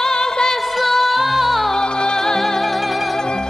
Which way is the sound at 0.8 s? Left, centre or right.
Centre.